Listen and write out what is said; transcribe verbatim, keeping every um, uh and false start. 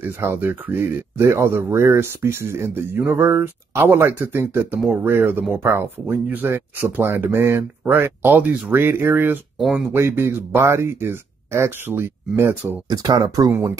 Is how they're created. They are the rarest species in the universe. I would like to think that the more rare, the more powerful, wouldn't you say? Supply and demand, right? All these red areas on Way Big's body is actually metal. It's kind of proven when